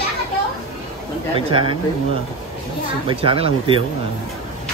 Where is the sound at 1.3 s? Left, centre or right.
Centre.